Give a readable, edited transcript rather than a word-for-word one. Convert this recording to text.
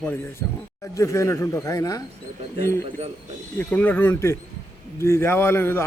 ఏర్పాటు చేశాము. అధ్యక్షుడైనటువంటి ఒక ఆయన ఇక్కడ ఉన్నటువంటి ఈ దేవాలయం ఏదో.